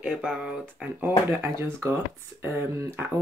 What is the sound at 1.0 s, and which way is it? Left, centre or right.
Speech, right.